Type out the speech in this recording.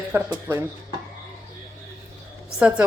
Картоплин. Все це.